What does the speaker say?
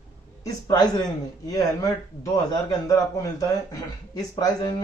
इस price range में ये हेलमेट 2000 के अंदर आपको मिलता है। इस प्राइस रेंज में।